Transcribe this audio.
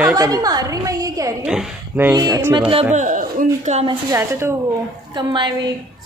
हवा नहीं मार रही, मैं ये कह रही हूँ नहीं, मतलब उनका मैसेज आया था तो वो कम my way.